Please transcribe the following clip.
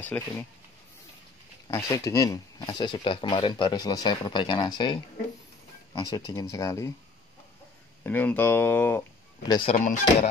Facelift ini. AC dingin, AC sudah kemarin baru selesai perbaikan AC. AC dingin sekali. Ini untuk Blazer Monstera.